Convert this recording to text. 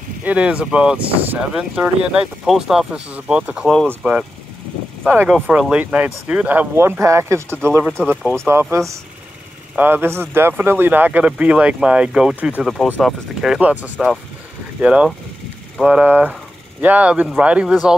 It is about 7:30 at night. The post office is about to close, but I thought I'd go for a late night scoot. I have one package to deliver to the post office. This is definitely not going to be like my go-to to the post office to carry lots of stuff, you know? But yeah, I've been riding this all